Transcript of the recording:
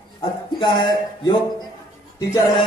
अध्यापिका है, योग टीचर है।